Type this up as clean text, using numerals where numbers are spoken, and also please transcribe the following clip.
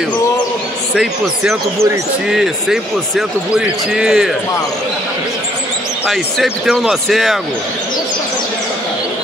100% Buriti, 100% Buriti. Aí sempre tem um nó cego.